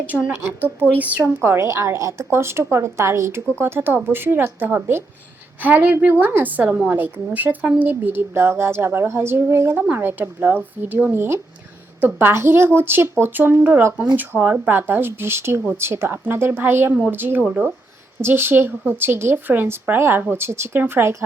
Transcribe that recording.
জন্য এত পরিশ্রম করে আর এত কষ্ট করে, তার এইটুকু কথা তো অবশ্যই রাখতে হবে। হ্যালো এভরিওয়ান, আসসালামু আলাইকুম। নুসরাত family BD blog আজ আবারও হাজির হয়ে গেলাম আর একটা ব্লগ ভিডিও নিয়ে। তো বাহিরে হচ্ছে প্রচণ্ড রকম ঝড় বাতাস বৃষ্টি হচ্ছে। তো আপনাদের ভাইয়া মর্জি হলো যে সে হচ্ছে গিয়ে ফ্রেঞ্চ ফ্রাই আর হচ্ছে চিকেন ফ্রাই।